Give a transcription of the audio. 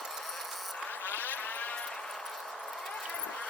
(no speech)